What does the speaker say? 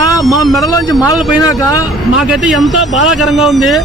మా మెడలోంచి మాలలు పోయినాక మాకైతే ఎంతో బాధాకరంగా ఉంది.